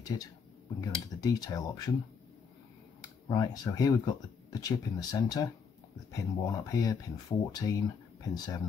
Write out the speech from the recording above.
It. We can go into the detail option. Right, so here we've got the chip in the center with pin 1 up here, pin 14, pin 7.